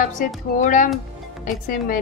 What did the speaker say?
आपसे थोड़ा ऐसे।